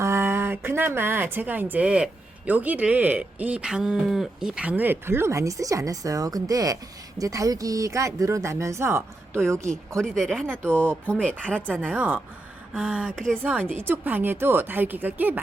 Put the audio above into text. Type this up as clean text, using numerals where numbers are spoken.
그나마 제가 이제 여기를 이 방을 별로 많이 쓰지 않았어요. 근데 이제 다육이가 늘어나면서 또 여기 걸이대를 하나 또 봄에 달았잖아요. 그래서 이제 이쪽 방에도 다육이가 꽤